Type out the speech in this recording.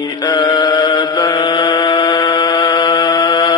آلاء.